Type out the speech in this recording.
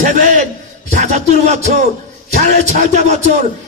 7 77 বছর, 6.5 বছর।